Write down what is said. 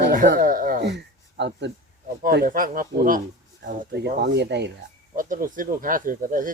เออ เอาตัว เอาพ่อได้ฟังเนาะปู่เนาะ เอาตัวเจ้าของเฮ็ดได้ล่ะ ว่าแตลูกศิษย์ลูกหาถือก็ได้คือ